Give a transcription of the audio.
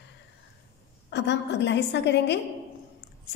अब हम अगला हिस्सा करेंगे।